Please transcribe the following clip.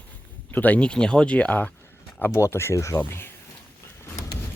Tutaj nikt nie chodzi, a błoto się już robi.